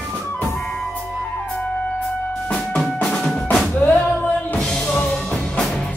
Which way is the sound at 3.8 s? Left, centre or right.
Left.